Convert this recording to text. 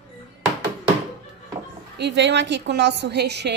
E venho aqui com o nosso recheio.